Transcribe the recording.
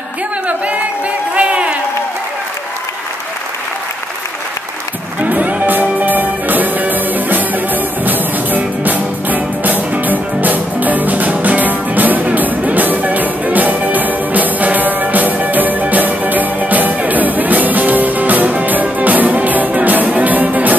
Give him a big, big hand.